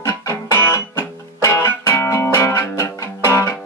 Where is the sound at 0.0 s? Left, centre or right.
Left.